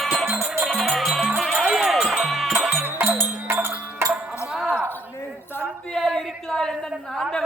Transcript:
அம்மா, தந்தையார் இருக்கிறார் என்ன ஆண்டவன்.